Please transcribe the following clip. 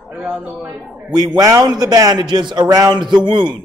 Around the wound. We wound the bandages around the wound.